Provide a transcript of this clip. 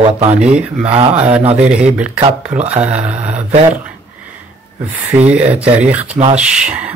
وطني مع نظيره بالكاب فير في تاريخ 12.